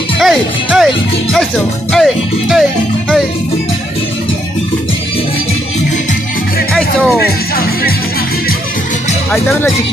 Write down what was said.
¡Ey! ¡Ey! ¡Eso! ¡Ey! ¡Ey! ¡Ey! ¡Eso! Ahí está la chiquita.